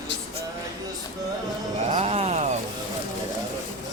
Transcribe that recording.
Wow!